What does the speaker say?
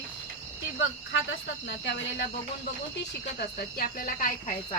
ती खात असतात ना, त्यावेळेला बघून बघून ती शिकत असतात की आपल्याला काय खायचं.